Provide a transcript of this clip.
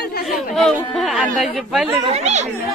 औ आन्दायजोब्बाय लोगोफोर।